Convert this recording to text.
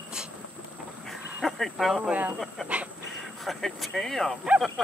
I know. Oh, well. Damn.